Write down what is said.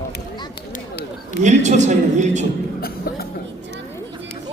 1초 차이네, 1초.